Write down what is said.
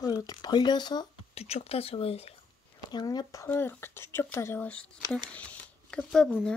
이렇게 벌려서 두 쪽 다 접어주세요. 양옆으로 이렇게 두 쪽 다 접어주시면 끝부분을.